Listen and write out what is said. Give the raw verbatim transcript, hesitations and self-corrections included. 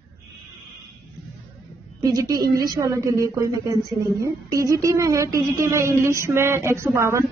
T G T English वालों के लिए कोई वैकेंसी नहीं है। T G T में है, T G T में इंग्लिश में एक सौ बावन।